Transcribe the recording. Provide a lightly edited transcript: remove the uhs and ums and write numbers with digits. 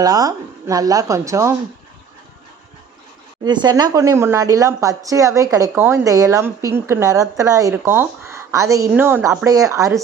நல்லா கொஞ்சம் இந்த சென்னாக்குன்னி முன்னாடிலாம் பச்சையாகவே கிடைக்கும். இந்த இளம் பிங்க் நிறத்தில் இருக்கும். அதை இன்னும் அப்படியே அரிசி.